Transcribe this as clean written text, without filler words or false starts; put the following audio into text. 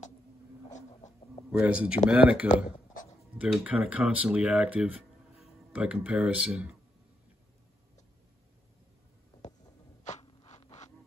Whereas the Germanica, they're kind of constantly active by comparison.